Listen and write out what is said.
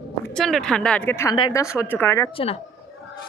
প্রচণ্ড ঠান্ডা আজকে, ঠান্ডা একদম সহ্য করা যাচ্ছে না।